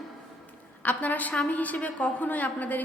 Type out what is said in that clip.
আপনারা স্বামী হিসেবে কখনোই আপনাদের